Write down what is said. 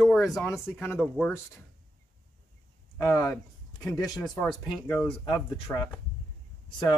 Door is honestly kind of the worst condition as far as paint goes of the truck. So.